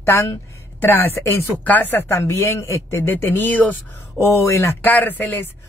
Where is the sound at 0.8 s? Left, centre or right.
Left.